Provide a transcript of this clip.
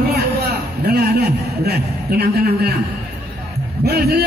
Udah lah, udah, tenang, tenang, tenang. Bersedia.